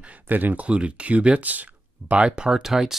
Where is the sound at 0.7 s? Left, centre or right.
Right.